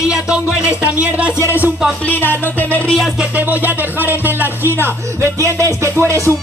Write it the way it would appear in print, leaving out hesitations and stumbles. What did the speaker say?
Tongo en esta mierda si eres un pamplina. No te me rías que te voy a dejar en la esquina. ¿Lo entiendes? Que tú eres un